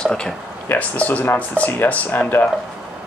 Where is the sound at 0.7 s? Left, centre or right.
Left.